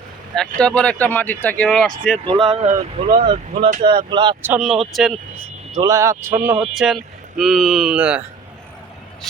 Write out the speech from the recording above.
একটার পর একটা মাটির ট্রাক এভাবে আসছে, ধুলা ধুলা ধুলা ধুলা আচ্ছন্ন হচ্ছেন, ধুলায় আচ্ছন্ন হচ্ছেন।